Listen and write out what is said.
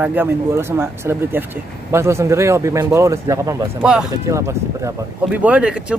Olahraga main bola sama Celebrity FC. Bas, lu sendiri hobi main bola udah sejak kapan, Bas? Emang dari kecil apa seperti apa? Hobi bola dari kecil.